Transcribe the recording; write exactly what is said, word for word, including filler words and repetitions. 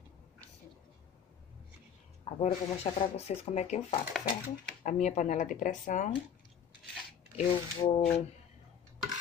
Agora eu vou mostrar pra vocês como é que eu faço, certo? A minha panela de pressão, eu vou